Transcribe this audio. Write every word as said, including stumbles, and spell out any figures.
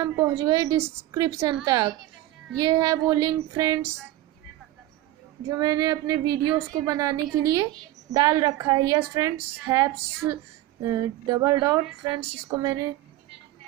हम पहुंच गए डिस्क्रिप्शन तक। ये है वो लिंक फ्रेंड्स जो मैंने अपने वीडियोस को बनाने के लिए डाल रखा है। Yes friends, HEPS double dot friends, इसको मैंने।